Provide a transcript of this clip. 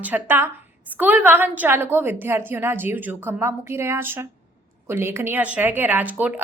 છતાં સ્કૂલ વાહન ચાલકો વિદ્યાર્થીઓના જીવ જોખમમાં મૂકી રહ્યા છે. ઉલ્લેખનીય છે કે રાજકોટ.